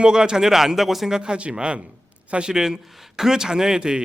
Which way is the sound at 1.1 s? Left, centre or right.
Centre.